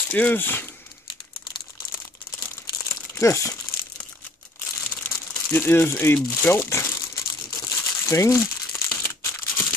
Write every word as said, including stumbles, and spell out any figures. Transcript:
Is this. It is a belt thing.